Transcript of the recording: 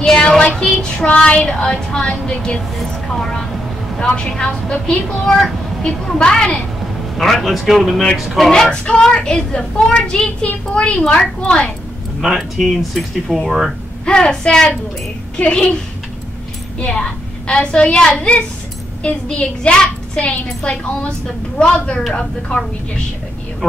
Yeah, like he tried a ton to get this car on the auction house, but people were buying it. All right, let's go to the next car. The next car is the Ford GT40 Mark 1. 1964. Sadly. Kidding. Yeah. So yeah, this is the exact same. It's like almost the brother of the car we just showed you.